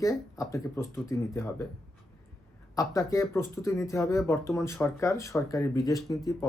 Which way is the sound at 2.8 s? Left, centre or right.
Centre.